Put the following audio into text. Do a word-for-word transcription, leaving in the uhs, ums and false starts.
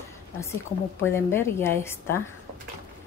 Así como pueden ver, ya está.